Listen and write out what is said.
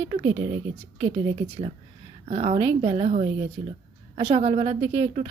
একটু কেটে রেখেছিলাম। অনেক বেলা হয়ে গেছিলো। আর সকালবেলার দিকে একটু।